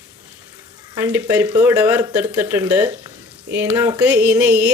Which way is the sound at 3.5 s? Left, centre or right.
Centre.